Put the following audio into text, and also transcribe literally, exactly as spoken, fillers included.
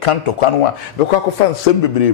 Ka ntɔkwa no a bɛkɔ akɔfa nsɛm bebree.